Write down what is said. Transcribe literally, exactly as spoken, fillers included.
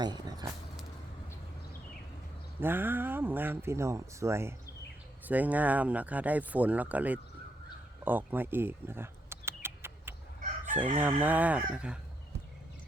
นะคะ งามงามพี่น้องสวย สวยงามนะคะ ได้ฝนแล้วก็เลยออกมาอีกนะคะ สวยงามมากนะคะ